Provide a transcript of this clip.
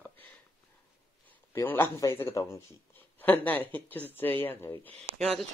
不用浪费这个东西，那就是这样而已，因为它是。